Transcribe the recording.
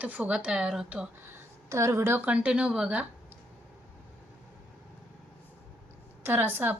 तो फुगा तयार होतो. तर व्हिडिओ कंटिन्यू बघा. तर असं.